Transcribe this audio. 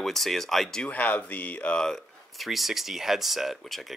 Would say is I do have the 360 headset, which I could